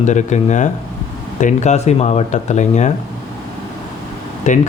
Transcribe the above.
வந்திருக்குங்க. தென்காசி மாவட்டத்திலைங்க.